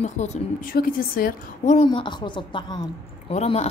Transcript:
المخلوط شوكت يصير؟ ورا ما اخلط الطعام، ورا ما.